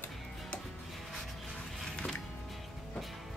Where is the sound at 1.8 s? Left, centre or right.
Centre.